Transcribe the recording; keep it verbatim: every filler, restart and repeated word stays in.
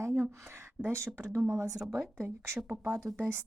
Дещо придумала зробити. Якщо попаду десь.